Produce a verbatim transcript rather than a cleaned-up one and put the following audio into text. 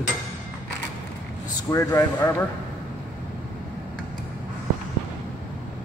Square drive arbor.